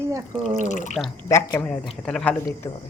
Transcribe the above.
দেখো, back camera দেখে তাহলে ভালো দেখতে পাবে।